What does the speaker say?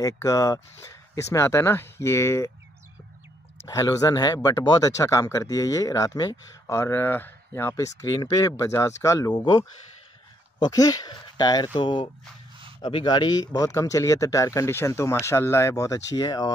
एक इसमें आता है ना, ये हेलोजन है, बट बहुत अच्छा काम करती है ये रात में। और यहाँ पे स्क्रीन पे बजाज का लोगो। ओके, टायर तो अभी गाड़ी बहुत कम चली है तो टायर कंडीशन तो माशाल्लाह है, बहुत अच्छी है।